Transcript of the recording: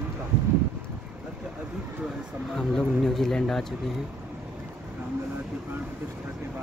हम लोग न्यूजीलैंड आ चुके हैं। रामलला की प्राण प्रतिष्ठा के बाद।